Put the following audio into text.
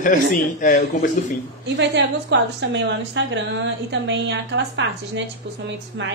Sim, é o começo do fim. E vai ter alguns quadros também lá no Instagram e também aquelas partes, né? Tipo, os momentos mais.